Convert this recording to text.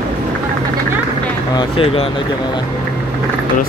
Orang pada nyampe. Oke, jalan aja malah. Terus.